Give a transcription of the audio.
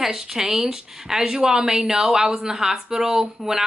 Has changed. As you all may know, I was in the hospital when I